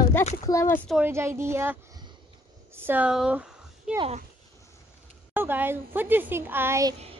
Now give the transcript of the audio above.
That's a clever storage idea. So yeah. So guys, what do you think I